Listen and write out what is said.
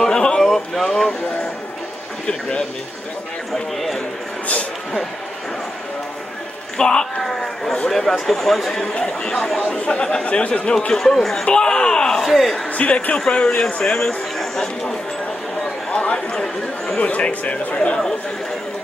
No. No. You could have grabbed me. Again. Fuck! Yeah, whatever, I still punched you. Samus has no kill. Boom. Blah! Shit! See that kill priority on Samus? I'm going tank Samus right now.